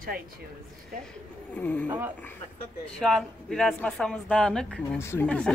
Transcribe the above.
Çay içiyoruz işte. Ama şu an biraz masamız dağınık. Olsun, güzel.